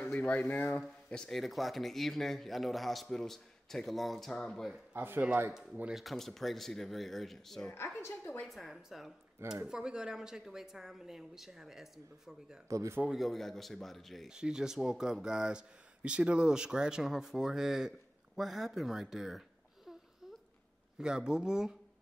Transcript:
Right now, it's 8 o'clock in the evening. I know the hospitals take a long time, but I feel like when it comes to pregnancy, they're very urgent. So yeah, I can check the wait time. So before we go down, I'm gonna check the wait time, and then we should have an estimate before we go. But before we go, we gotta go say bye to Jade. She just woke up, guys. You see the little scratch on her forehead? What happened right there? You got boo-boo?